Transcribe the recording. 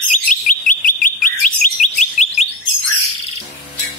(no speech)